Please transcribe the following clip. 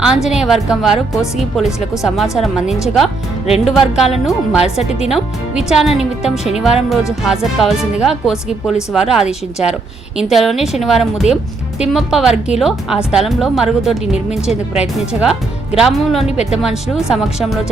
ఆంజనేయ వర్గం వారు కోసిగి పోలీసులకు సమాచారం అందించగా రెండు వర్గాలను మరుసటి దినం విచారణ నిమిత్తం శనివారం రోజు హాజరు కావాల్సిందిగా కోసిగి పోలీసు వారు ఆదేశించారు. ఇంతలోనే శనివారం ఉదయం తిమ్మప్ప వర్గీలో ఆ స్థలంలో మరుగుదొడ్డి నిర్మించేందుకు ప్రయత్నించగా గ్రామంలోని పెద్ద మనుషులు సమక్షంలో.